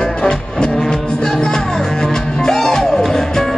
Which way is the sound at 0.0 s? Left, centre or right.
Centre.